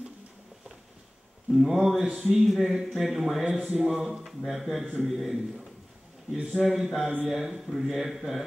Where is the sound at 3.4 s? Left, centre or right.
Right.